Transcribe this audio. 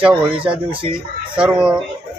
होळीच्या दिवशी सर्व.